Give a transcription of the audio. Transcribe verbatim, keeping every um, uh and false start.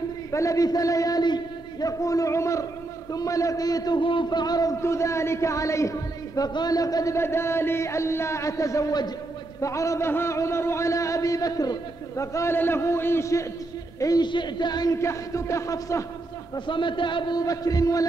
فلبث ليالي. يقول عمر: ثم لقيته فعرضت ذلك عليه، فقال: قد بدا لي ألا أتزوج. فعرضها عمر على أبي بكر فقال له: إن شئت إن شئت أنكحتك حفصة. فصمت أبو بكر ولا.